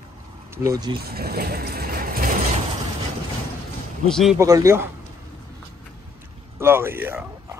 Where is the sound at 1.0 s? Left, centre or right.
Right.